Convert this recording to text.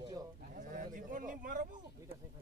ଜୀବନ ନି ମାରବୁ।